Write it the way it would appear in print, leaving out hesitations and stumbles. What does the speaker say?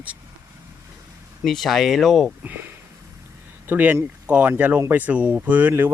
นิฉัยโรค ทุเรียนก่อนจะลงไปสู่พื้นหรือ